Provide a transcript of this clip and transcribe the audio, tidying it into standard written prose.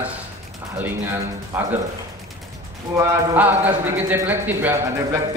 Kahalingan pagar. Waduh. Agak sedikit deflektif ya. Ada deflektif.